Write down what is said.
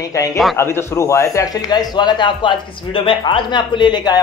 नहीं कहेंगे, अभी तो शुरू हुआ है। तो एक्चुअली गाइस स्वागत है आपको आज की इस वीडियो में। आज मैं आपको लिए लेकर आया।